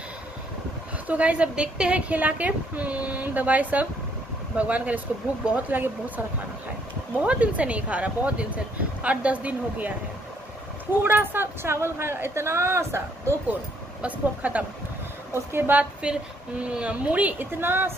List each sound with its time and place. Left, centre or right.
1.0 s a woman's voice: centre
11.0 s speech: right
14.0 s a woman's voice: right
15.3 s speech: right
15.8 s a woman's voice: centre
17.6 s speech: right